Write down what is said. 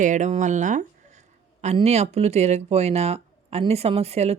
చేయడం వలన అన్ని అప్పులు తీరకపోయినా అన్ని సమస్యలు.